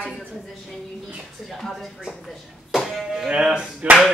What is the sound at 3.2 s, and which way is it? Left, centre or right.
Speech, centre.